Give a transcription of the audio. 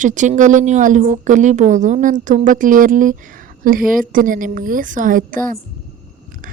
ಸ್ಟಿಚಿಂಗಲ್ಲಿ ನೀವು ಅಲ್ಲಿ ಹೋಗಿ ಕಲಿಬೋದು. ನಾನು ತುಂಬ ಕ್ಲಿಯರ್ಲಿ ಅಲ್ಲಿ ಹೇಳ್ತೀನಿ ನಿಮಗೆ. ಸೊ ಆಯಿತಾ.